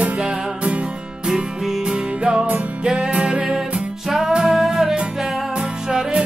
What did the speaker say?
Down. If we don't get it, shut it down, shut it.